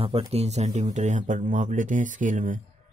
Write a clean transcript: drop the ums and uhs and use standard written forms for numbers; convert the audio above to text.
यहाँ पर 3 सेंटीमीटर यहाँ पर माप लेते हैं स्केल में।